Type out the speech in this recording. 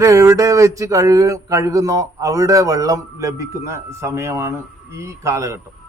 എവിടെ വെച്ച് കഴുകുന്നോ അവിടെ വെള്ളം ലഭിക്കുന്ന സമയമാണ് ഈ കാലഘട്ടം.